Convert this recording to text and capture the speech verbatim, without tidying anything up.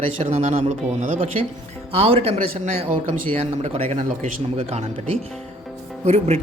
ടെമ്പറേച്ചറിൽ നിന്നാണ് നമ്മൾ പോകുന്നത്. പക്ഷേ ആ ഒരു ടെമ്പറേച്ചറിനെ ഓവർകം ചെയ്യാൻ നമ്മുടെ കൊടൈക്കനാൽ ലൊക്കേഷൻ നമുക്ക് കാണാൻ പറ്റി. ഒരു.